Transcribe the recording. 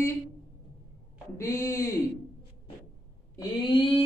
D E.